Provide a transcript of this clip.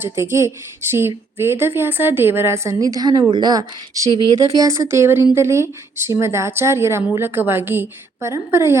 ಜೊತೆಗೆ ಶ್ರೀ ವೇದವ್ಯಾಸ ದೇವರ ಸನ್ನಿಧಾನವುಳ್ಳ ಶ್ರೀ ವೇದವ್ಯಾಸ ದೇವರಿಂದಲೇ ಶ್ರೀಮದಾಚಾರ್ಯರ ಮೂಲಕವಾಗಿ ಪರಂಪರೆಯ.